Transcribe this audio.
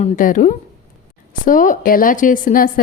ఉంటారు. సో ఎలా చేసినా సరే.